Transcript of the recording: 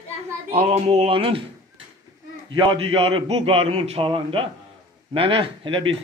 Ağamoğlanın yadigarı bu qarmon çalanda mənə elə bir.